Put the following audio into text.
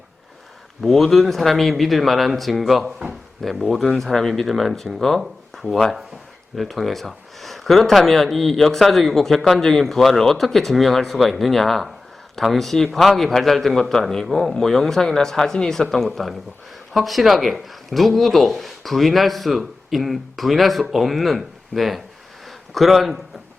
모든 사람이 믿을 만한 증거, 네, 모든 사람이 믿을 만한 증거, 부활을 통해서. 그렇다면 이 역사적이고 객관적인 부활을 어떻게 증명할 수가 있느냐? 당시 과학이 발달된 것도 아니고, 뭐 영상이나 사진이 있었던 것도 아니고, 확실하게 누구도 부인할 수 없는, 네, 그런.